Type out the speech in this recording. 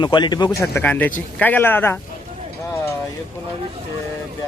Quality बघू शकता कांद्याची. काय गेला दादा? 1900.